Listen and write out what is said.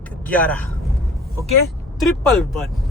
11, okay, 111.